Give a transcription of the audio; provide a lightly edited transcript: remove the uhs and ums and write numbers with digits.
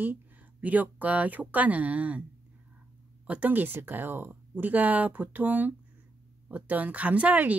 위력과 효과는 어떤 게 있을까요? 우리가 보통 어떤 감사할